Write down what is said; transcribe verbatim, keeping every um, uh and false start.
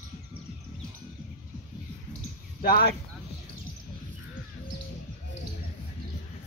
Start.